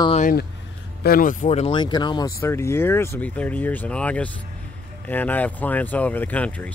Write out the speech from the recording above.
Been with Ford and Lincoln almost 30 years. It'll be 30 years in August, and I have clients all over the country.